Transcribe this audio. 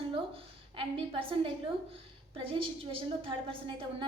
And me person లైఫ్లో present సిచ్యువేషన్లో third person అయితే ఉన్నా.